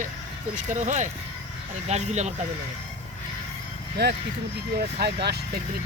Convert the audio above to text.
পরিষ্কারও হয়, আর এই ঘাসগুলি আমার কাজে লাগে। দেখ কিছু মুরগি কীভাবে খায় ঘাস, দেখবেন।